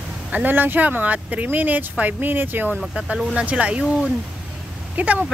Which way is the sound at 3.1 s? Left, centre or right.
Centre.